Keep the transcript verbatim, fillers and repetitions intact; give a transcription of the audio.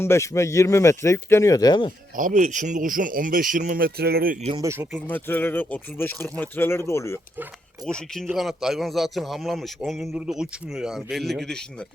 on beş mi yirmi metre yükleniyor değil mi? Abi şimdi kuşun on beş yirmi metreleri, yirmi beş otuz metreleri, otuz beş kırk metreleri de oluyor. Kuş ikinci kanatta, hayvan zaten hamlamış. on gündür de uçmuyor yani, belli gidişinden.